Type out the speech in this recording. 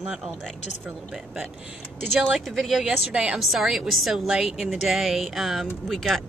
Not all day, just for a little bit. But did y'all like the video yesterday? I'm sorry it was so late in the day. We got